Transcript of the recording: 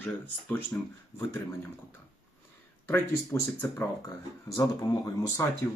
Вже з точним витриманням кута. Третій спосіб — це правка за допомогою мусатів.